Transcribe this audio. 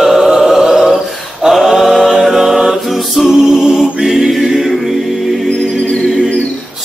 Anatusubiri.